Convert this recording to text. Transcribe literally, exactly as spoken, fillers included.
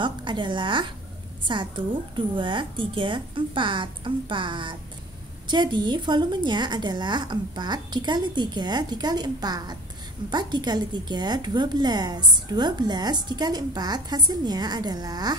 Adalah satu, dua, tiga, empat, empat. Jadi volumenya adalah empat dikali tiga dikali empat. empat dikali tiga, dua belas. dua belas dikali empat hasilnya adalah